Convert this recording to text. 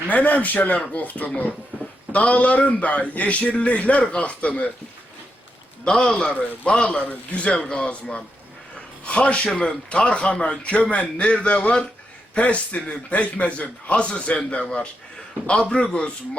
Menemşeler koktu mu? Dağların da yeşillikler kalktı mı? Dağları, bağları güzel Kağızman. Haşılın, tarhanan, kömen nerede var? Pestilin, pekmezin hası sende var. Abrıgoz,